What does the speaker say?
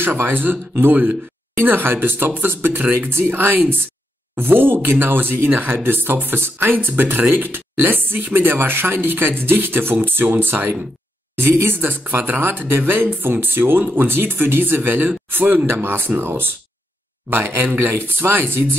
Logischerweise 0. Innerhalb des Topfes beträgt sie 1. Wo genau sie innerhalb des Topfes 1 beträgt, lässt sich mit der Wahrscheinlichkeitsdichtefunktion zeigen. Sie ist das Quadrat der Wellenfunktion und sieht für diese Welle folgendermaßen aus. Bei n gleich 2 sieht sie